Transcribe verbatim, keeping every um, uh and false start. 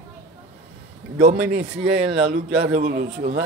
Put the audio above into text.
Yo me inicié en la lucha revolucionaria.